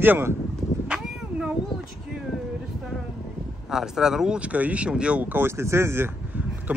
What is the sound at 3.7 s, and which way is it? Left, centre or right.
Speech, centre.